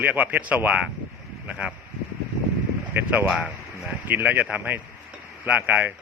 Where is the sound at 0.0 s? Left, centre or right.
Right.